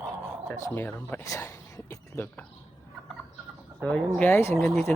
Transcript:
Tapos meron pa isang itlog. So yun guys, hanggang dito.